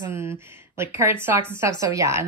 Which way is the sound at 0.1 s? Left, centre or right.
Centre.